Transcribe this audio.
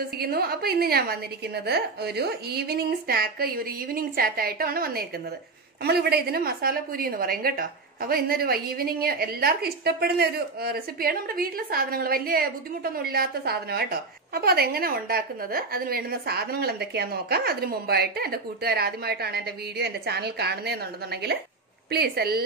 വിശ്വസിക്കുന്നു. അപ്പൊ ഇന്ന് ഞാൻ വന്നിരിക്കുന്നത് ഒരു ഈവനിങ് സ്നാക്ക്, ഈ ഒരു ഈവനിങ് ചാറ്റായിട്ടാണ് വന്നേക്കുന്നത്. നമ്മളിവിടെ ഇതിന് മസാലപ്പൂരി എന്ന് പറയും കേട്ടോ. അപ്പൊ ഇന്നൊരു ഈവനിങ് എല്ലാവർക്കും ഇഷ്ടപ്പെടുന്ന ഒരു റെസിപ്പിയാണ്. നമ്മുടെ വീട്ടിലെ സാധനങ്ങൾ, വലിയ ബുദ്ധിമുട്ടൊന്നും ഇല്ലാത്ത സാധനം കേട്ടോ. അപ്പൊ അതെങ്ങനെ ഉണ്ടാക്കുന്നത്, അതിന് വേണ്ടുന്ന സാധനങ്ങൾ എന്തൊക്കെയാന്ന് നോക്കാം. അതിനു മുമ്പായിട്ട് എന്റെ കൂട്ടുകാർ ആദ്യമായിട്ടാണ് എന്റെ വീഡിയോ, എന്റെ ചാനൽ കാണുന്നതെന്നുണ്ടെന്നുണ്ടെങ്കിൽ പ്ലീസ്.